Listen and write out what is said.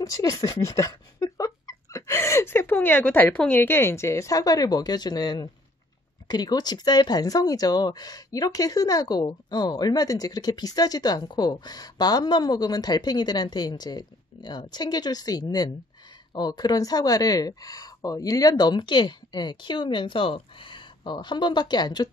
훔치겠습니다. 새퐁이하고 달퐁이에게 이제 사과를 먹여주는, 그리고 집사의 반성이죠. 이렇게 흔하고 얼마든지 그렇게 비싸지도 않고 마음만 먹으면 달팽이들한테 이제 챙겨줄 수 있는 그런 사과를 1년 넘게 키우면서 한 번밖에 안 줬.